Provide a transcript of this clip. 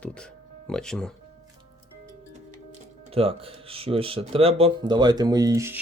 Тут бачимо. Так, що ще треба? Давайте ми її.